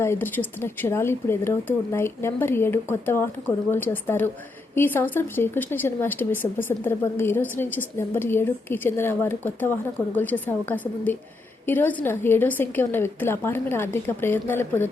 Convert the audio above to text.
ఎదురు చూస్తున్న క్షణాలు ఇప్పుడు ఎదురవుతూ ఉన్నాయి. నెంబర్ 7 కొత్త వాహనం కొనుగోలు చేస్తారు. ఈ సంవత్సరం శ్రీకృష్ణ జన్మాష్టమి శుభ సందర్భంగా ఈ రోజు నుంచి నెంబర్ 7కి చెందిన వారు కొత్త వాహనం కొనుగోలు చేసే అవకాశం ఉంది. ఈ రోజున 7వ సంఖ్య ఉన్న వ్యక్తులు అపారమైన ఆర్థిక ప్రయోజనాలు పొందుతారు.